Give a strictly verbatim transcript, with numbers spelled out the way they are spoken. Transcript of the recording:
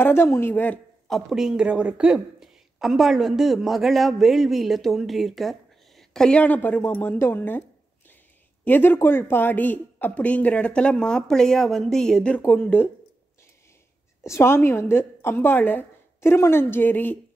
வரதமுனிவர் அப்படிங்கிறவருக்கு அம்பாள் வந்து மகளாக வேள்வியில் தோன்றியிருக்கார். கல்யாண பருவம் வந்தோடனே எதிர்கொள் பாடி அப்படிங்கிற இடத்துல மாப்பிள்ளையாக வந்து எதிர்கொண்டு சுவாமி வந்து அம்பாளை திருமணஞ்சேரி.